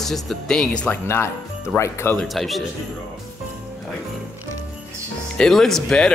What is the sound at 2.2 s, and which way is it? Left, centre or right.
Speech, centre.